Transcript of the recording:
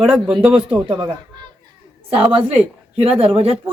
कडक बंदोबस्त होता बघा. 6 वाजले, हिरा दरवाजात.